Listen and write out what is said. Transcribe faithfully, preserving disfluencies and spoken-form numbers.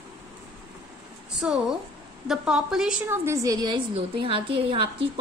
So the population of this area is low. तो यहाँ के यहाँ की।